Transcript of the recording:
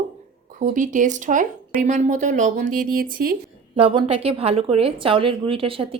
খুবই টেস্ট হয়। পরিমাণ মতো লবণ দিয়ে দিয়েছি। লবণটাকে ভালো করে চাউলের গুঁড়িটার সাথে।